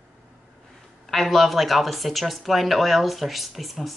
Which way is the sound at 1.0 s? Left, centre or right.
Centre.